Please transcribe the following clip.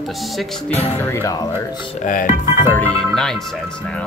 To $63.39 now.